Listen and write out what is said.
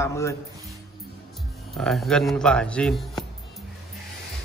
30. Đấy, gân vải jean.